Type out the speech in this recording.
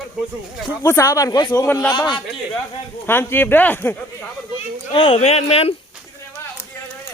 ผู้สาวบ้านโคสูงมันรับมา ห้ามจีบเด้อ เออแมนแมน